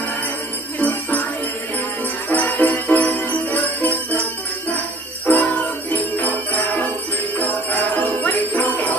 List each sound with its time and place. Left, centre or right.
0.7 s jingle bell: left
2.2 s jingle bell: left